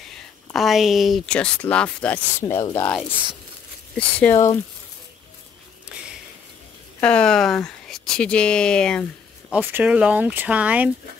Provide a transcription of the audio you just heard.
I just love that smell, guys. So today, after a long time,